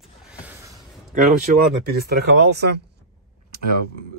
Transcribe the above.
Короче, ладно, перестраховался.